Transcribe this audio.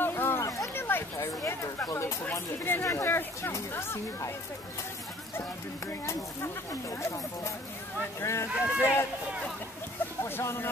I remember. Well, there's the one that was in the junior, senior high. Grant, that's it. Push on.